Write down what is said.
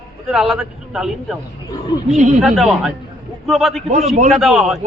ওদের আলাদা কিছু তালিম দেওয়া হয়, শিক্ষা দেওয়া হয়, উগ্রবাদী কিছু শিক্ষা দেওয়া হয়।